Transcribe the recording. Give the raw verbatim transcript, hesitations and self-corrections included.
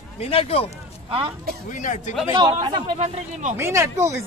Minard ko. Ha? Winard. Wala may kwarta na five hundred nimo. Minard ko.